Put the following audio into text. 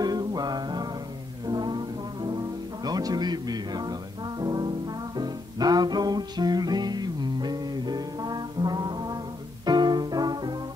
Why? Don't you leave me here, Billy. Now don't you leave me here.